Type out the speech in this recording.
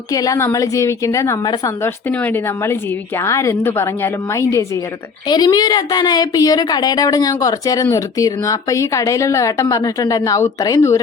നോക്കിയല്ല നമ്മൾ ജീവിക്കേണ്ടത്, നമ്മുടെ സന്തോഷത്തിന് വേണ്ടി നമ്മൾ ജീവിക്കുക. ആരെന്ത് പറഞ്ഞാലും മൈൻഡേ ചെയ്യരുത്. എരിമയൂർ എത്താനായപ്പോൾ ഈ ഒരു കടയുടെ അവിടെ ഞാൻ കുറച്ചു നേരം നിർത്തിയിരുന്നു. അപ്പൊ ഈ കടയിലുള്ള ഏട്ടൻ പറഞ്ഞിട്ടുണ്ടായിരുന്നു, ആ ഇത്രയും ദൂരം.